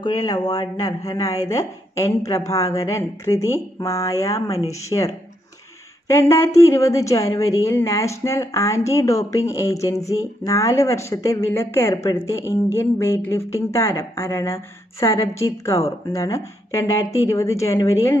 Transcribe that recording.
കുഴൽ അവാർഡിന് അർഹനായത് എൻ പ്രഭാകരൻ. കൃതി മായാമനുഷ്യർ. 2020 ജനുവരിയിൽ national anti doping agency 4 വർഷത്തെ വിലക്ക് ഏർപ്പെടുത്തിയ Indian weight lifting താരം ആരാണ്? സരബ്ജിത് കൗർ. എന്താണ്? 2020 ജനുവരിയിൽ.